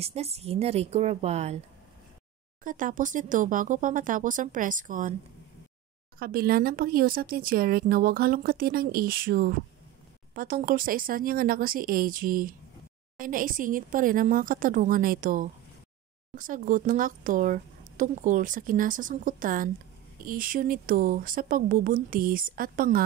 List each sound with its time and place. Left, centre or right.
0.0 s a woman's voice: right
2.6 s speech: right
6.1 s speech: right